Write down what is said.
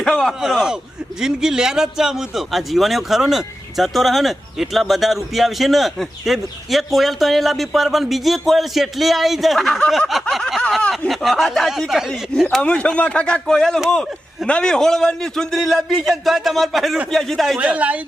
વાપરો. જિંદગી લેર જ છે. અમુ તો આ જીવન ખરો ને જતો રહે ને એટલા બધા રૂપિયા આવશે ને તે એ કોયલ તો એને લાંબી પર પણ બીજી કોયલ શેટલી આવી જાય. વાત સાચી કરી. અમુ છો કાકા, કોયલ હું નવી હોળવરની સુંદરી લાંબી છે ને તોય તમારી પાસે રૂપિયા સીધા આવી જાય. કોયલ આવી.